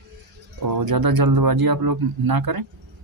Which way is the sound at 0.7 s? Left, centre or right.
Right.